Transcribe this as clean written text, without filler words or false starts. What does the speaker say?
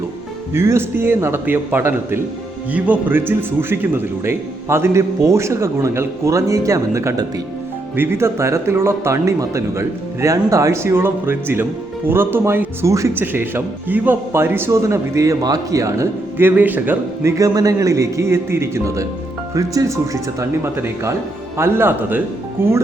USDA നടത്തിയ പഠനത്തിൽ ഇവ ഫ്രിഡ്ജിൽ സൂക്ഷിക്കുന്നതിലൂടെ അതിന്റെ പോഷക ഗുണങ്ങൾ കുറഞ്ഞേക്കാമെന്ന് കണ്ടെത്തി. വിവിധ തരത്തിലുള്ള തണ്ണിമത്തനുകൾ 2 ആഴ്ചയോളം ഫ്രിഡ്ജിലും പുറത്തുമായി സൂക്ഷിച്ച ശേഷം ഇവ പരിശോധന വിധേയമാക്കിയാണ് ഗവേഷകർ നിഗമനങ്ങളിലേക്ക് എത്തിയിരിക്കുന്നത്. ഫ്രിഡ്ജിൽ സൂക്ഷിച്ച തണ്ണിമത്തനേക്കാൾ അല്ലാത്തത് കൂടുതൽ.